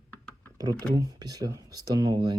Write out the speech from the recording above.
Протру після встановлення.